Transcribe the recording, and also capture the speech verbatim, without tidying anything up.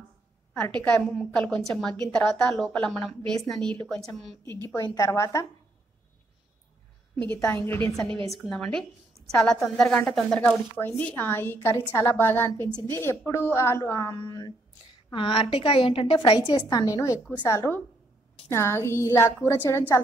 అరటికాయ ముక్కలు కొంచెం మగ్గిన తర్వాత లోపల మనం వేసిన నీళ్లు కొంచెం ఇగ్గిపోయిన తర్వాత మిగతా ఇంగ్రీడియంట్స్ అన్నీ వేసుకుందామండి. చాలా తొందరగా అంటే తొందరగా ఉడికిపోయింది. ఈ కర్రీ చాలా బాగా అనిపించింది. ఎప్పుడు ఆలు అరటికాయ ఏంటంటే ఫ్రై చేస్తాను నేను ఎక్కువసార్లు. ఇలా కూర చేయడం చాలా.